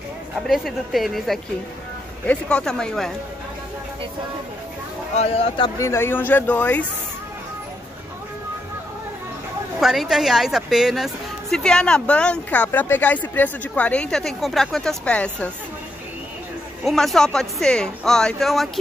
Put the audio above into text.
Abre esse do tênis aqui. Esse qual tamanho é? Esse é o G2. Olha, ela tá abrindo aí um G2. R$ 40 apenas. Se vier na banca pra pegar esse preço de 40, tem que comprar quantas peças? Uma só pode ser? Ó, então aqui.